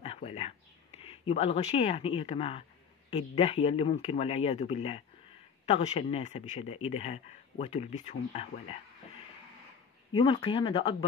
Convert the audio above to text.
أهوالها. يبقى الغاشية يعني إيه يا جماعة؟ الداهية اللي ممكن والعياذ بالله تغشى الناس بشدائدها وتلبسهم أهوالها. يوم القيامة ده أكبر.